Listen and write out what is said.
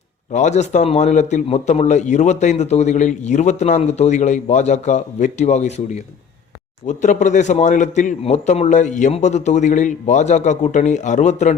ராஜஸ்தான் மாநிலத்தில் மொத்தமுள்ள 25 தொகுதிகளில் 24 தொகுதிகளை பாஜக வெற்றி வாகை சூடியது. உத்தரப்பிரதேச மாநிலத்தில் மொத்தமுள்ள 80 தொகுதிகளில் பாஜக கூட்டணி 62.